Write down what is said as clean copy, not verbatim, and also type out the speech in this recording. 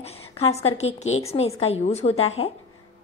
खास करके केक्स में इसका यूज़ होता है।